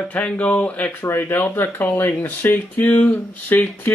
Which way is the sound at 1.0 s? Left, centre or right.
Left.